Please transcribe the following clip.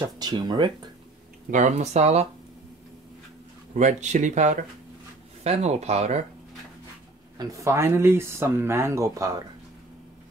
Of turmeric, garam masala, red chili powder, fennel powder, and finally some mango powder.